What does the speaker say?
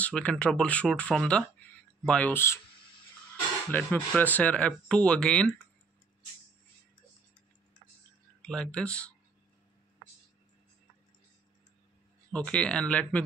We can troubleshoot from the BIOS. Let me press here F2 again, like this. Okay, and let me